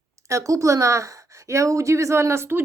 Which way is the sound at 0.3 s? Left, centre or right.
Right.